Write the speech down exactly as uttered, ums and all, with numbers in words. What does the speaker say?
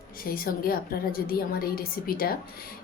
সেই সঙ্গে আপনারা যদি আমার এই রেসিপিটা